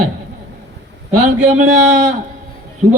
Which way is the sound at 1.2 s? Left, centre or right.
Right.